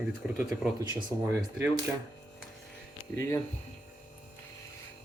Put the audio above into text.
Відкрутити проти часової стрілки і.